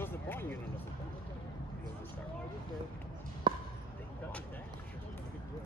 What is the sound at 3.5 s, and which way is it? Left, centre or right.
Basketball bounce, centre.